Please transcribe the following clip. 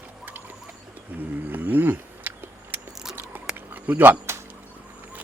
สุดยอด